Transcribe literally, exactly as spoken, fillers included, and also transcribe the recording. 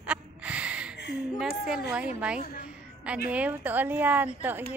Na se lua hi mai aneu to alian to hi.